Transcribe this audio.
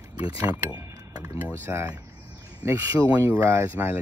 Your temple of the Most High. Make sure when you rise, my